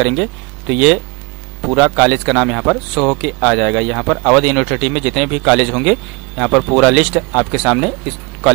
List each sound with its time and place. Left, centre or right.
0.0 s a man's voice: centre